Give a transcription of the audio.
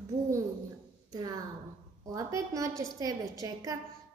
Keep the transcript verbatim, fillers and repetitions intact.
Bunja, trava, opet noćas tebe čeka.